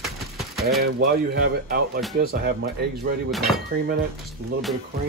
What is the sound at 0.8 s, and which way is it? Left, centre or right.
Speech, right.